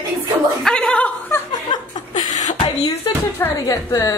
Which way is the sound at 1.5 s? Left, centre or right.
Left.